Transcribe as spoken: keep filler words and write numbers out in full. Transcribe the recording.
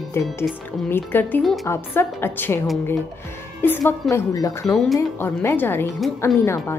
Dentist. उम्मीद करती हूँ आप सब अच्छे होंगे। इस वक्त मैं हूँ लखनऊ में और मैं जा रही हूँ अमीनाबाद।